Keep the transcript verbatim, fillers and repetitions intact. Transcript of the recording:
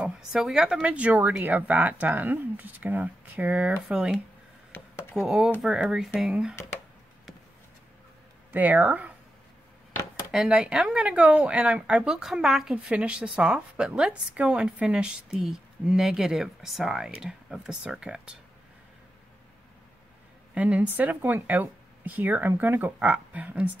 So we got the majority of that done. I'm just gonna carefully go over everything there. And I am gonna go and I'm, I will come back and finish this off, but let's go and finish the negative side of the circuit. And instead of going out here, I'm gonna go up.